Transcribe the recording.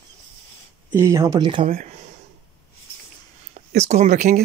ये यहाँ पर लिखा हुआ है, इसको हम रखेंगे।